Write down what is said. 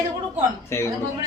கொடுக்கணும். செய்து கொடுக்கணும்.